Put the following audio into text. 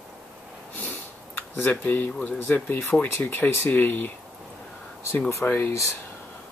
ZB, was it ZB42KCE single phase.